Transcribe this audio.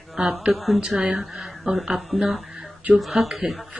आप तक पहुंचाया और अपना जो हक है।